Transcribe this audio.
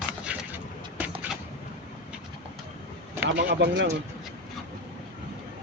Tamang abang lang, oh.